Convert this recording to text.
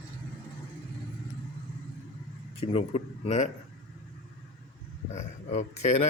พิมพ์ลงพุทธนะ โอเคนะ